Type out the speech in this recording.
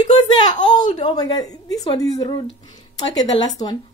Because they are old. Oh my god, this one is rude. Okay, the last one.